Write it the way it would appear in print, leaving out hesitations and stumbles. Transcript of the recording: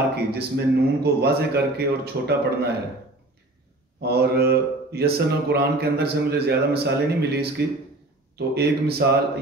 की, जिसमें नून को वाज़े करके और छोटा पढ़ना है। और यस्सरना कुरान के अंदर से मुझे ज़्यादा मिसालें नहीं मिली इसकी, तो एक मिसाल।